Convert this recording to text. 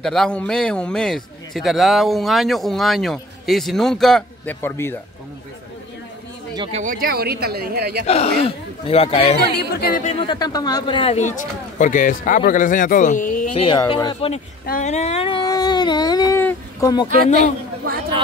Tardás un mes, un mes. Si tardás un año, un año. Y si nunca, de por vida. Yo que voy ya ahorita le dijera, ya está bien. Me iba a caer. ¿Por qué mi primo está tan pasmado por esa bicha? ¿Por qué es? Ah, porque le enseña todo. Sí, en el espejo me pone. Como que no.